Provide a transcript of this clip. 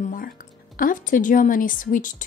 Mark. After Germany switched